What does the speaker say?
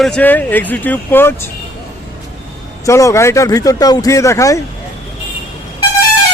করেছে executive coach. চলো গাড়িটার ভিতরটা উঠিয়ে দেখাই।